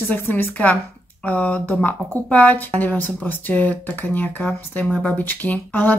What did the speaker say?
Sa chcem dneska doma okúpať. A neviem, som proste taká nejaká z tej mojej babičky. Ale na